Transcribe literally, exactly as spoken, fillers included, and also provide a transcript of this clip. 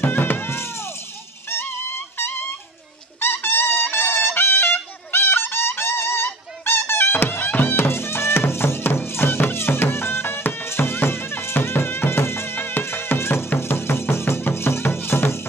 (no speech)